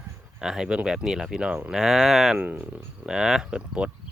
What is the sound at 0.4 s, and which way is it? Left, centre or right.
Speech, centre.